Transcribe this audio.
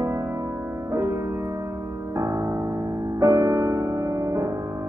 (no speech)